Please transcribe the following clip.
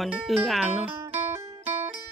อึ่งอ่างเนาะ